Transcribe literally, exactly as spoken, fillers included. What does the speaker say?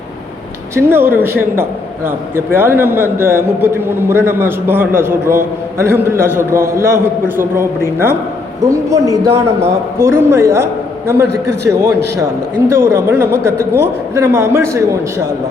சின்ன ஒரு விஷயம்தான். எப்பயாவது நம்ம அந்த முப்பத்தி மூணு முறை நம்ம சுபஹானல்லாஹ் சொல்கிறோம், அல்ஹம்துலில்லாஹ் சொல்கிறோம், அல்லாஹ் அக்பர் சொல்கிறோம் அப்படின்னா ரொம்ப நிதானமாக பொறுமையாக நம்ம திக்ர் செய்வோம் இன்ஷா அல்லாஹ். இந்த ஒரு அமல் நம்ம கற்றுக்குவோம், இதை நம்ம அமல் செய்வோம் இன்ஷா அல்லாஹ்.